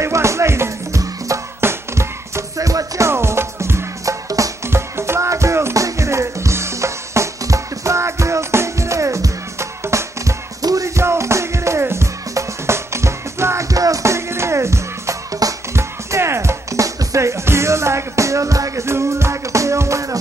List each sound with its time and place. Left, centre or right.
0.0 s music: right
3.1 s music: right
4.6 s music: right
10.6 s music: right
11.0 s music: right